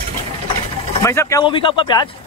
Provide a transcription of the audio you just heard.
भाई साहब क्या वो भी आपका प्याज?